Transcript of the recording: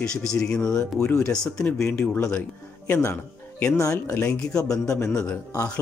വിശേഷിപ്പിച്ചിരിക്കുന്നത് ഒരു രസത്തിന് വേണ്ടിയുള്ളത് എന്നാണ്. എന്നാൽ ലൈംഗിക ബന്ധം എന്നത്